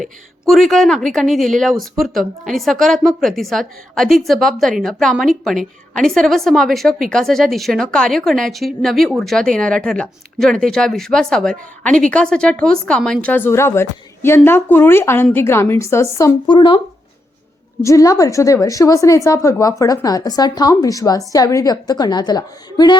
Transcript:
कुरुळीकर नागरिकांनी दिलेला उत्स्फूर्त आणि सकारात्मक प्रतिसाद अधिक जबाबदारीनं, प्रामाणिकपणे आणि सर्वसमावेशक विकासाच्या दिशेनं कार्य करण्याची नवी ऊर्जा देणारा ठरला. जनतेच्या विश्वासावर आणि विकासाच्या ठोस कामांच्या जोरावर यंदा कुरुळी आळंदी ग्रामीणसह संपूर्ण जिल्हा परिषदेवर शिवसेनेचा भगवा फडकणार असा ठाम विश्वास यावेळी व्यक्त करण्यात आला. विनय.